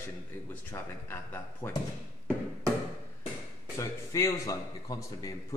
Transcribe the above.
It was traveling at that point. So it feels like you're constantly being pushed.